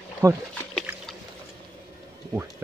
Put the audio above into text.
Ui.